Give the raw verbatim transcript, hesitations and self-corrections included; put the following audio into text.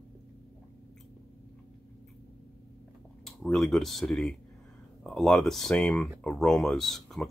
Really good acidity. A lot of the same aromas come